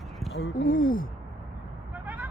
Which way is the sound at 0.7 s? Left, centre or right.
Left.